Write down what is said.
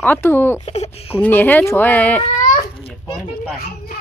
Ở tu cũng nhẹ hết chỗ ấy.